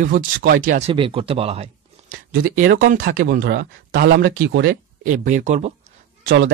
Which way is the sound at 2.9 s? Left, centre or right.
Right.